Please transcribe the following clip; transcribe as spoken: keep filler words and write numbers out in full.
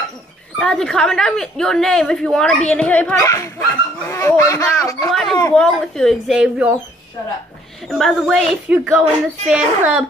You have to comment down your name if you want to be in the Harry Potter fan club or not. What is wrong with you, Xavier? Shut up. And by the way, if you go in this fan club,